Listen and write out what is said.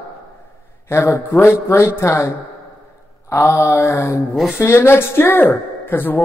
Have a great, great time. And we'll see you next year, because we'll